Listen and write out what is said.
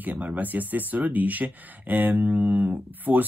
Malvasia stesso lo dice, fosse